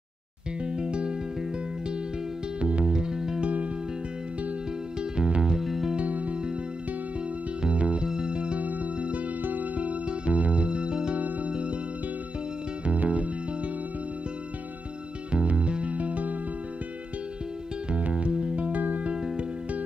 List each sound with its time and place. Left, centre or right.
0.7 s music: right
2.6 s music: right
5.1 s music: right
5.6 s music: centre
5.9 s music: right
7.6 s music: right
8.5 s music: right
9.4 s music: right
9.8 s music: right
11.1 s music: right
12.8 s music: right
15.3 s music: right
17.9 s music: right
19.0 s music: centre